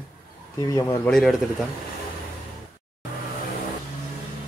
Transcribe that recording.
டிவியை முதல் வழியில் எடுத்துட்டு தான்.